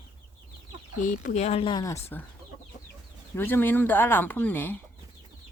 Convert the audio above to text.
이쁘게 알 낳아놨어. 요즘 이놈도 알 안 품네.